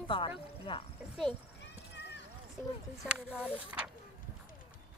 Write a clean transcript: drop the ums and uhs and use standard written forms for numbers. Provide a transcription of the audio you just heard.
Body, yeah. Let's see. See what's inside her body.